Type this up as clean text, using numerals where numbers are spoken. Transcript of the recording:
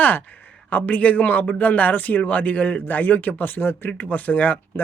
அப்படி கேட்குமா? அப்படி தான் இந்த அரசியல்வாதிகள், இந்த அயோக்கிய பசங்க, திருட்டு பசங்க, இந்த